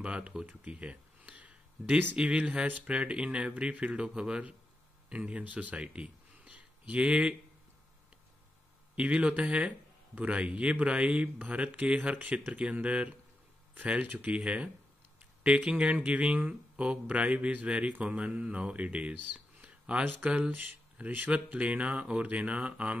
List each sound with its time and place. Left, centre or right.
0.0 s speech: right
0.7 s a sound: right
2.1 s speech: right
8.9 s speech: right